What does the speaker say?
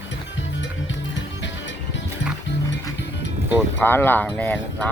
ปูนผาล่างแน่นหนา